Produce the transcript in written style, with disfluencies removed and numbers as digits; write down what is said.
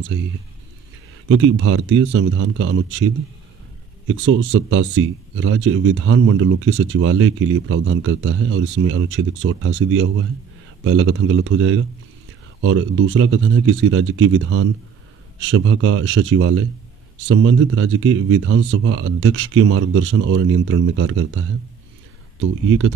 सही है, क्योंकि भारतीय संविधान का अनुच्छेद 187 राज्य विधानमंडलों के सचिवालय के लिए प्रावधान करता है और इसमें अनुच्छेद 188 दिया हुआ है। पहला कथन गलत हो जाएगा। और दूसरा कथन है किसी राज्य की विधान सभा का सचिवालय संबंधित राज्य के विधानसभा अध्यक्ष के मार्गदर्शन और नियंत्रण में कार्य करता है, तो ये कथन।